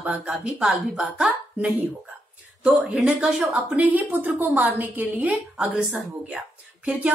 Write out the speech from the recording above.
बांका भी, बाल भी बांका नहीं होगा। तो हिरण्यकश्यप अपने ही पुत्र को मारने के लिए अग्रसर हो गया। फिर क्या